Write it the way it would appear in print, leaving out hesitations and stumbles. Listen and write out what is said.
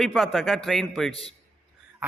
போய் பார்த்தாக்கா ட்ரெயின் போயிடுச்சு.